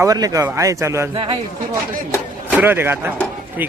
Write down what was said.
आवरले का? आहे चालू अजून? नाही, सुरुवात. सुरुवात आहे का आता? ठीक.